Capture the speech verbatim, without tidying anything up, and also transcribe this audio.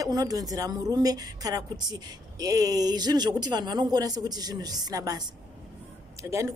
Unodhonzera murume kana kuti e, zvinhu zvokuti vanhu vanongoona sekuti zvinhu zvisina basa. Regai.